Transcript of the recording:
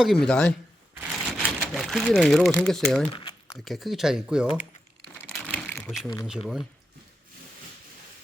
입니다. 자, 크기는 이러고 생겼어요. 이렇게 크기 차이 있고요. 보시면 이런 식으로.